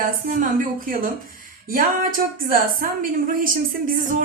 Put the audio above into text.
Gelsin, hemen bir okuyalım. Ya çok güzel. Sen benim ruh eşimsin, bizi zor.